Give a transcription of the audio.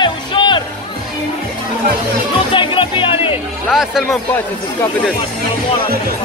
Ușor! Nu te grăbi, Alin! Lasă-l, mă, în pace, să scape de asta.